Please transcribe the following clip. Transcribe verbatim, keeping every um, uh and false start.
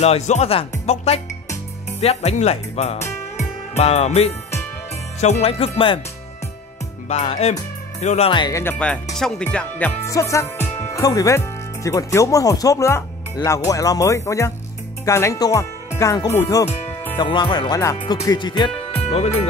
Lời rõ ràng, bóc tách, tép đánh lẩy và và mịn, chống đánh cực mềm và êm. Thì lô loa này em nhập về trong tình trạng đẹp xuất sắc, không thì vết, chỉ còn thiếu mỗi hộp xốp nữa là gọi loa mới các bác nhá. Càng đánh to càng có mùi thơm. Dòng loa có thể nói là cực kỳ chi tiết đối với những